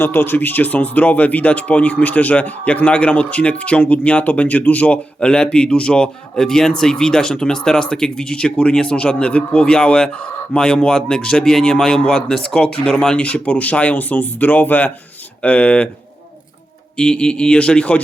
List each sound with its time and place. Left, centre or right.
0.0 s speech: left
5.2 s speech: left
12.1 s speech: centre
12.5 s speech: left
17.0 s speech: left